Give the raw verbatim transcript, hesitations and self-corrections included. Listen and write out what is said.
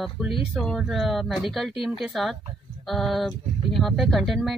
Police और medical team के साथ यहाँ पे कंटेनमेंट।